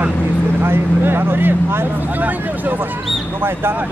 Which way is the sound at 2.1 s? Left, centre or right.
Right.